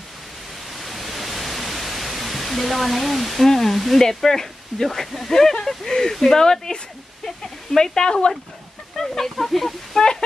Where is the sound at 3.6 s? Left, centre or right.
Centre.